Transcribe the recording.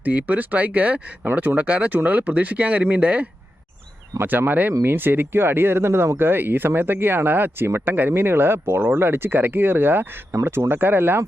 തീപ്പൊരു strike നമ്മുടെ ചൂണ്ടക്കാരുടെ ചൂണ്ടകളിൽ പ്രതീക്ഷിക്കാൻ കരിമീന്റെ. മച്ചാന്മാരെ, മീൻ ശരിക്കും അടി തരുന്നുണ്ട് നമുക്ക്. ഈ സമയത്തൊക്കെയാണ് ചിമിട്ടം കരിമീനുകൾ പോളോളിൽ അടിച്ച് കരയ്ക്ക് കയറുക. നമ്മുടെ ചൂണ്ടക്കാരെല്ലാം.